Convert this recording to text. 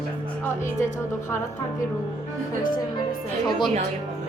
이제 저도 갈아타기로 결심을 했어요. 저번 주.